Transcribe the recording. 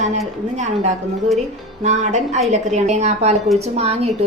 ഇന്ന് ഞാൻ ഉണ്ടാക്കുന്നത് ഒരു നാടൻ അയിലക്കറിയാണ്. തേങ്ങാപ്പാലൊക്കെ ഒഴിച്ച് മാങ്ങയിട്ട്.